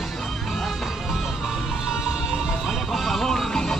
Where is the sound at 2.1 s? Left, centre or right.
Centre.